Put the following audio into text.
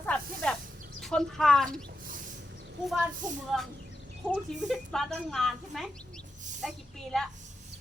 ศัพท์ที่แบบทนทาน คู่บ้านคู่เมือง คู่ชีวิตมาตั้งนานใช่ไหม ได้กี่ปีแล้ว